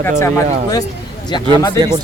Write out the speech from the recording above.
কাছে আমার রিকোয়েস্ট যে আমাদের।